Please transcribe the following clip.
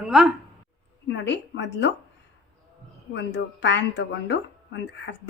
ಅಲ್ವಾ? ನೋಡಿ, ಮೊದಲು ಒಂದು ಪ್ಯಾನ್ ತಗೊಂಡು ಒಂದು ಅರ್ಧ.